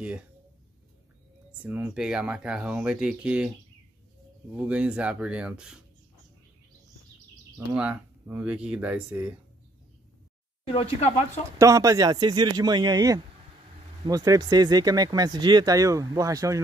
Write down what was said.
Se não pegar macarrão, vai ter que vulcanizar por dentro. Vamos lá, vamos ver o que que dá isso aí. Eu tinha acabado só. Então, rapaziada, vocês viram de manhã aí? Mostrei pra vocês aí como é que começa o dia. Tá aí o borrachão de